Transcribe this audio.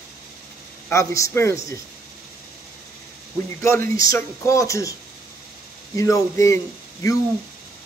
I've experienced this. When you go to these certain cultures, you know, then you